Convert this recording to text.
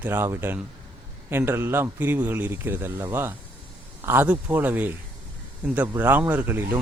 திராவிடன் என்றெல்லாம் பிரிவுகள் இருக்கிறதல்லவா? அதுபோலவே இந்த பிராமணர்களிலும்.